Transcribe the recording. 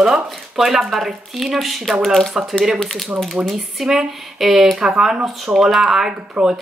Poi la barrettina è uscita, quella che ho fatto vedere, queste sono buonissime, cacao e nocciola, high protein.